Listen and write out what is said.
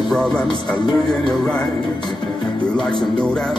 Problems, I look in your eyes. Relax and know that.